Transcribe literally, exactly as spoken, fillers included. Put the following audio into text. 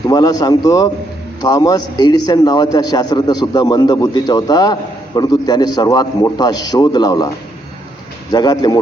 तुम्हाला सांगतो, Thomas Edison नावाचा शास्त्रज्ञ सुद्धा मंदबुद्धीचा होता, परंतु त्याने सर्वात मोठा शोध लावला. जगातले.